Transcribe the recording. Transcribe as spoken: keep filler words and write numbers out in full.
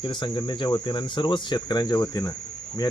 संघटनेच्या वतीनं आणि सर्वच शेतकऱ्यांच्या वतीनं मी या.